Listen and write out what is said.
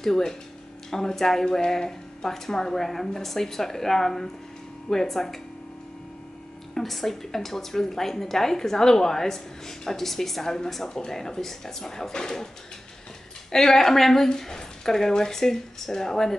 Do it on a day where, like tomorrow, where I'm gonna sleep, so where it's like I'm gonna sleep until it's really late in the day, because otherwise I'd just be starving myself all day, and obviously that's not healthy at all. Anyway, I'm rambling. Gotta go to work soon, so I'll end it.